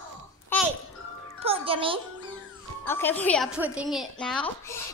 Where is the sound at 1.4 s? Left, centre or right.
Centre.